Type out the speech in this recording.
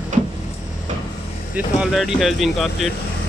This already has been casted.